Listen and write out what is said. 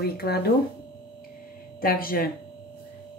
Výkladu. Takže.